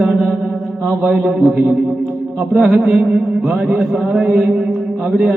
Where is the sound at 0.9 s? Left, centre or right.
Centre.